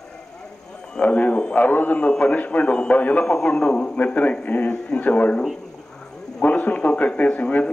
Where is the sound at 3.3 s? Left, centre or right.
Centre.